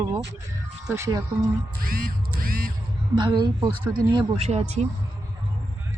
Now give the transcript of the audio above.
তো সেরকমভাবেই প্রস্তুতি নিয়ে বসে আছি।